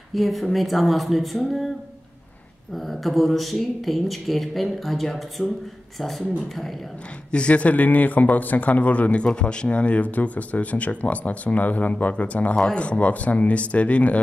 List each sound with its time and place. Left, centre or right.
0.1 s speech: centre
2.7 s speech: centre
7.2 s a man's voice: left